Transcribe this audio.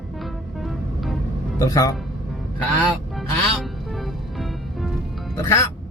ต้นข้าว ข้าว ข้าว ต้นข้าว